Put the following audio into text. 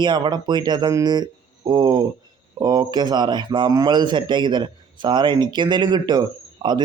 അവിടെ പോയിട്ട് അതങ്ങ്. ഓ ഓക്കെ സാറേ, നമ്മൾ സെറ്റാക്കി തരാം. സാറേ, എനിക്കെന്തെങ്കിലും കിട്ടുമോ അത്?